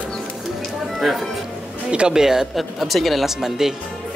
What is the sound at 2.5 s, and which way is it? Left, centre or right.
Speech, centre.